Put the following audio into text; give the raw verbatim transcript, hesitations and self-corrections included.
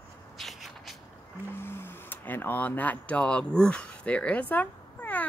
And on that dog, roof, there is a